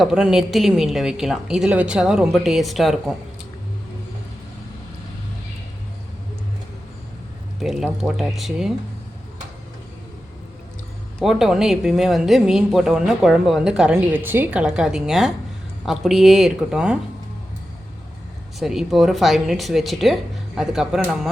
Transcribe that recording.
அப்புறம் நெத்திலி மீனில் வைக்கலாம். இதில் வச்சா தான் ரொம்ப டேஸ்ட்டாக இருக்கும். இப்போ எல்லாம் போட்டாச்சு. போட்ட உடனே எப்பயுமே வந்து மீன் போட்ட உடனே குழம்ப வந்து கரண்டி வச்சு கலக்காதீங்க, அப்படியே இருக்கட்டும். சரி, இப்போ ஒரு 5 மினிட்ஸ் வச்சுட்டு அதுக்கப்புறம் நம்ம